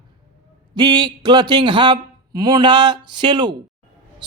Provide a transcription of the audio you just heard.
The clothing hub, Mondha, Selu.